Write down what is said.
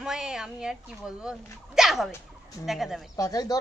আমি আর কি বলবো, যা হবে দেখা যাবে। টাকাই।